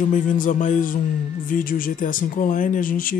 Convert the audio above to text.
Sejam bem-vindos a mais um vídeo GTA V Online. A gente